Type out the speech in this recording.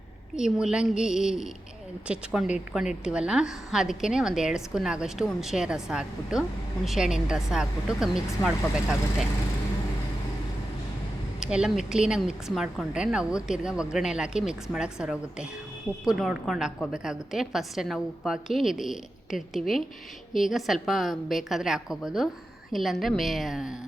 ಈ ಮೂಲಂಗಿ ಚೆಚ್ಕೊಂಡು ಇಟ್ಕೊಂಡಿರ್ತೀವಲ್ಲ, ಅದಕ್ಕೇ ಒಂದು 2 ಸ್ಪೂನ್ ಆಗೋಷ್ಟು ಹುಣಸೆ ರಸ ಹಾಕ್ಬಿಟ್ಟು, ಹುಣಸೆ ಹಣ್ಣಿನ ರಸ ಹಾಕ್ಬಿಟ್ಟು ಮಿಕ್ಸ್ ಮಾಡ್ಕೋಬೇಕಾಗುತ್ತೆ. ಎಲ್ಲ ಕ್ಲೀನಾಗಿ ಮಿಕ್ಸ್ ಮಾಡಿಕೊಂಡ್ರೆ ನಾವು ತಿರ್ಗಾ ಒಗ್ಗರಣೆಲಿ ಹಾಕಿ ಮಿಕ್ಸ್ ಮಾಡೋಕ್ಕೆ ಸರೋಗುತ್ತೆ. ಉಪ್ಪು ನೋಡ್ಕೊಂಡು ಹಾಕ್ಕೋಬೇಕಾಗುತ್ತೆ. ಫಸ್ಟೇ ನಾವು ಉಪ್ಪು ಹಾಕಿ ಇದು ಇಟ್ಟಿರ್ತೀವಿ. ಈಗ ಸ್ವಲ್ಪ ಬೇಕಾದರೆ ಹಾಕ್ಕೋಬೋದು, ಇಲ್ಲಾಂದರೆ.